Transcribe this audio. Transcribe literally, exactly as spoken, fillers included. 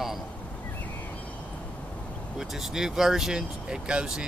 With this new version, it goes in.